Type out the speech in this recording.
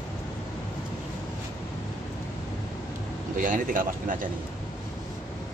Untuk yang ini tinggal masukin aja nih.